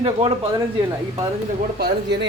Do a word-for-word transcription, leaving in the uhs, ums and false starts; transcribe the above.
Code പതിനഞ്ച് തന്നെ. ഈ പതിനഞ്ചിന്റെ കോഡ് പതിനഞ്ച് തന്നെ.